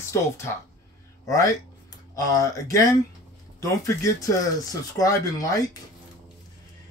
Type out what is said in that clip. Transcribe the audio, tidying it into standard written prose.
Stovetop. All right. Again, don't forget to subscribe and like.